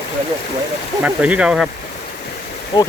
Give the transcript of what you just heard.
เพื่อโลกสวยเลย มัดไปที่เก่าครับ โอเค